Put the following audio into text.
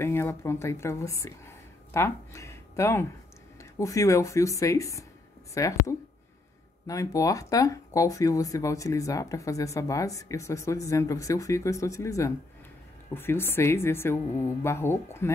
Tem ela pronta aí pra você, tá? Então, o fio é o fio 6, certo? Não importa qual fio você vai utilizar pra fazer essa base, eu só estou dizendo pra você o fio que eu estou utilizando. O fio 6, esse é o barroco, né?